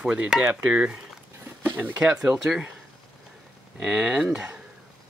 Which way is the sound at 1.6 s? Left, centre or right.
Right.